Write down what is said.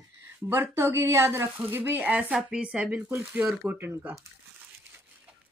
बरतोगी याद रखोगी भाई, ऐसा पीस है बिल्कुल प्योर कॉटन का।